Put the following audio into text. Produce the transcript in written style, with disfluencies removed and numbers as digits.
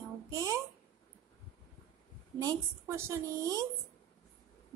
Okay. Next question is.